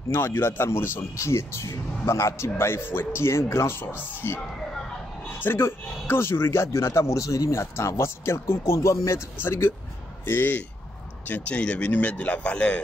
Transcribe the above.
Non, Jonathan Morrison, qui es-tu? Bangati Baïfoué, tu es un grand sorcier. C'est-à-dire que quand je regarde Jonathan Morrison, je dis, mais attends, voici quelqu'un qu'on doit mettre. C'est-à-dire que, hé, tiens, tiens, il est venu mettre de la valeur.